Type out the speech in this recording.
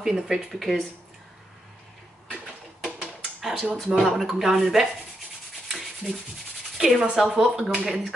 In the fridge because I actually want some more of that when I come down in a bit. I'm gonna gear myself up and go and get in this.